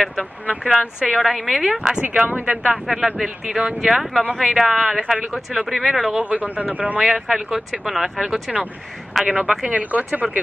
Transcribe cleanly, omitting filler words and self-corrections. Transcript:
Nos quedan 6 horas y media, así que vamos a intentar hacerlas del tirón ya. Vamos a ir a dejar el coche lo primero, luego os voy contando, pero vamos a ir a dejar el coche, bueno, a dejar el coche no, a que nos bajen el coche, porque